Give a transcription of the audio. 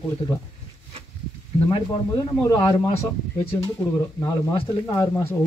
கொடுத்துக்கலாம். இந்த மாதிரி போடும்போது நம்ம ஒரு 6 மாதம் வச்சு வந்து கொடுக்குறோம். 4 மாதத்துலேருந்து 6 மாதம்.